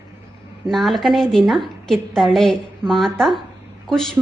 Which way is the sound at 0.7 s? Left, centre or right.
Centre.